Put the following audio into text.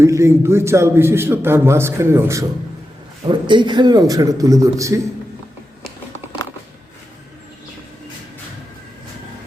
Building দুই চাল বিশিষ্ট, তার মাঝখানের অংশ। আমরা এইখানের অংশটা তুলে ধরছি।